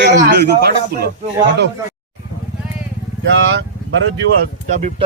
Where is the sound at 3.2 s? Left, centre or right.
Right.